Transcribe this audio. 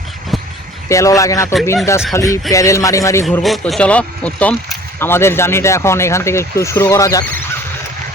তেলও লাগে না, তো বিন্দাস খালি প্যাডেল মারি মারি ঘুরবো। তো চলো উত্তম, আমাদের জার্নিটা এখন এখান থেকে একটু শুরু করা যাক।